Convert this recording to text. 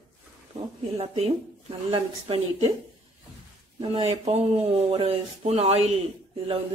இப்போ எல்லாத்தையும் நல்லா மிக்ஸ் பண்ணிட்டு நம்ம எப்பவும் ஒரு ஸ்பூன் ஆயில் இதில் வந்து.